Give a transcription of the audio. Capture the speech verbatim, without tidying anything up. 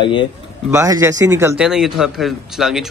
ये बाहर जैसे ही निकलते हैं ना, ये थोड़ा फिर छलांगे।